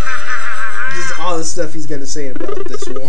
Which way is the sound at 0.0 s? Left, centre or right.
Centre.